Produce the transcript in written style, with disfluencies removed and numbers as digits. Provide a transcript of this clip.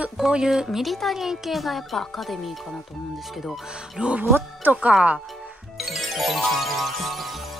こういうミリタリー系がやっぱアカデミーかなと思うんですけど、ロボットか。ちょっとテンション上がります。